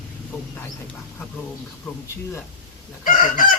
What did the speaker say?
พระองค์ตายไถ่บาปข้าพระองค์ข้าพระองค์เชื่อ และข้าพระองค์